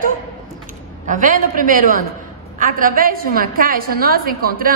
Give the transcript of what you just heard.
Tá vendo o primeiro ano? Através de uma caixa, nós encontramos.